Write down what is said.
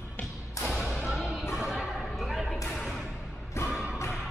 Tony needs to learn from you. You gotta pick.